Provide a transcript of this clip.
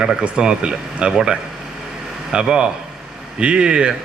ഞങ്ങളുടെ ക്രിസ്തുമതത്തിൽ. അത് പോട്ടെ. അപ്പോൾ ഈ